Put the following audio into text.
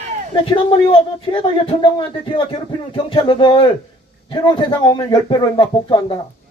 근데 지난번에 와서 제발 천장관한테 제가 괴롭히는 경찰 너들 새로운 세상 오면 10배로 막 복수한다.